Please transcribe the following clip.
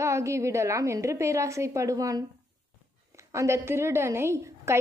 ஆகிவிடலாம் என்று பேராசைப்படுவான். அந்த திருடனை.